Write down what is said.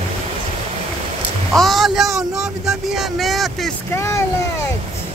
Olha o nome da minha neta, Scarlett.